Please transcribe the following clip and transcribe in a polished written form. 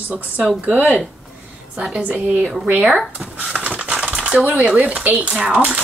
Looks so good. So that is a rare. So what do we have? We have 8 now.